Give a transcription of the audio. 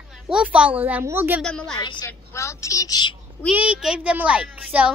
We'll follow them. We'll give them a like. I said, well, teach. We gave them a like, so.